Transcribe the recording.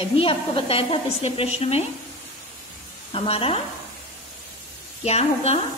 अभी आपको बताया था पिछले प्रश्न में, हमारा क्या होगा?